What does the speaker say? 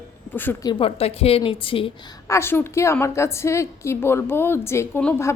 শুটকির ভর্তা খেয়ে নিচ্ছি। আর শুটকি আমার কাছে কি বলবো, যে কোনোভাবে।